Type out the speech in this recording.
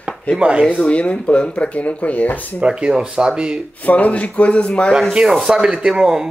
Recomendo o Hino em Plano pra quem não conhece. Pra quem não sabe. Falando de coisas mais. Pra quem não sabe, ele tem uma.